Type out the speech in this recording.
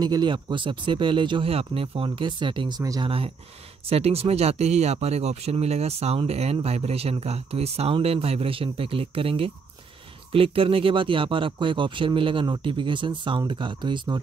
के लिए आपको सबसे पहले जो है अपने फ़ोन के सेटिंग्स में जाना है। सेटिंग्स में जाते ही यहाँ पर एक ऑप्शन मिलेगा sound and vibration का, तो इस sound and vibration पे क्लिक करेंगे। क्लिक करने के बाद यहाँ पर आपको एक ऑप्शन मिलेगा नोटिफिकेशन साउंड का, तो इस